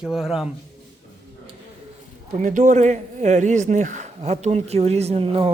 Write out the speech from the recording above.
Кілограм. Помідори різних гатунків, різного.